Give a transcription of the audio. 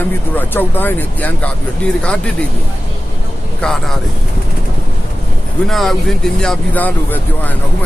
ပြီးသူကကြောက်သားနဲ့ပြန်ကာပြီးတော့လှေကားတစ်တွေကိုကာထားတယ်။ခုနကဦးဇင်းတင်ပြပြီးသားလို့ပဲပြောရရင်တော့ခု။